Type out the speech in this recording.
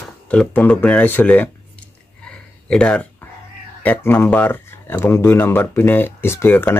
তাহলে 15 পিনের আইসি হলে এটার 1 নাম্বার এবং 2 নাম্বার পিনে স্পিকার।